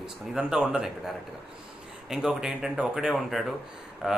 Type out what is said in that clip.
తీసుకుని ఇదంతా ఉండదు ఇంకా డైరెక్ట్గా. ఇంకొకటి ఏంటంటే ఒకడే ఉంటాడు.